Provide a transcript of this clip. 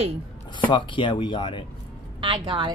Fuck yeah, we got it. I got it.